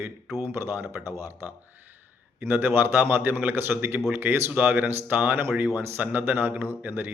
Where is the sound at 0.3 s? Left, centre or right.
Right.